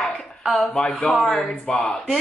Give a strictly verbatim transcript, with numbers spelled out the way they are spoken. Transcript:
Of My cards. Golden box.